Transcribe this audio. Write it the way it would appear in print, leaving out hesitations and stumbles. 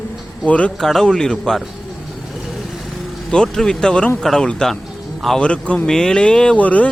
ஒரு கடவுள் இருப்பார். தோற்றுவித்தவரும் கடவுள்தான். அவருக்கும் மேலே ஒரு